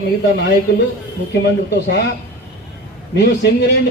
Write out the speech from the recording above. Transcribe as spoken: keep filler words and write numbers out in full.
మిగతా నాయకులు, ముఖ్యమంత్రితో సహా మేము సింగరేణి.